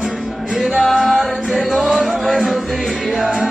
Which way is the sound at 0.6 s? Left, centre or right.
Centre.